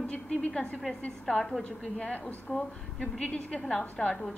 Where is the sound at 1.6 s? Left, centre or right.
Left.